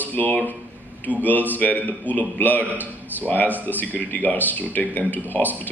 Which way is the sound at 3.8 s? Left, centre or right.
Left.